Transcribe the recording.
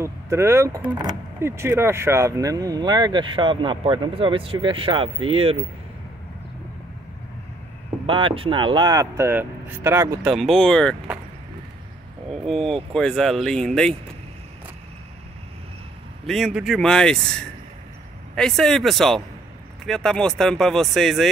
O tranco e tira a chave, né? Não larga a chave na porta, não, principalmente se tiver chaveiro. Bate na lata, estraga o tambor. Oh, coisa linda, hein? Lindo demais. É isso aí, pessoal. Queria estar mostrando para vocês aí.